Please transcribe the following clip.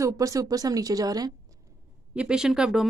ऊपर से हम नीचे जा रहे हैं। ये पेशेंट का एब्डोमेन।